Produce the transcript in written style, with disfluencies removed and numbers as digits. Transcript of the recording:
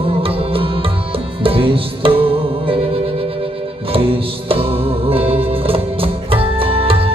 বেশ তো, বেশ তো।